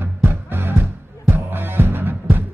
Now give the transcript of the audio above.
(no speech)